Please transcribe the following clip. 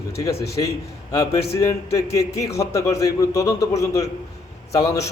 ঠিক আছে? সেই প্রেসিডেন্টকে কে হত্যা করেছে এই তদন্ত পর্যন্ত চালানো।